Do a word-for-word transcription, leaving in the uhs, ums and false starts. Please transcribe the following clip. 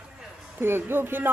ถือกอยู่พี่น้อง.